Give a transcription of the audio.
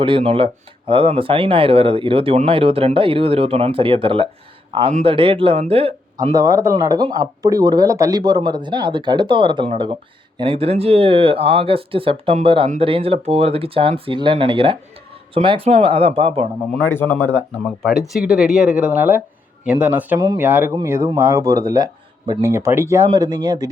சொல்லியிருந்தோம்ல, அதாவது அந்த சனி ஞாயிறு வர்றது 21 22 20 21ன்னு சரியாக தெரில. அந்த டேட்டில் வந்து அந்த வாரத்தில் நடக்கும். அப்படி ஒரு வேளை தள்ளி போகிற மாதிரி இருந்துச்சுன்னா அதுக்கு அடுத்த வாரத்தில் நடக்கும். எனக்கு தெரிஞ்சு ஆகஸ்ட் செப்டம்பர் அந்த ரேஞ்சில் போகிறதுக்கு சான்ஸ் இல்லைன்னு நினைக்கிறேன். ஸோ மேக்ஸிமம் அதான் பார்ப்போம். நம்ம முன்னாடி சொன்ன மாதிரி தான், நமக்கு படிச்சுக்கிட்டு ரெடியாக இருக்கிறதுனால எந்த நஷ்டமும் யாருக்கும் எதுவும் ஆக போகிறதில்ல. பட் நீங்கள் படிக்காமல் இருந்தீங்க.